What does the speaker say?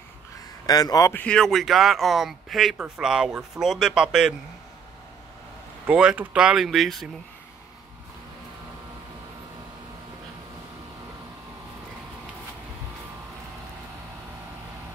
And up here we got paper flower, flor de papel. Todo esto está lindísimo.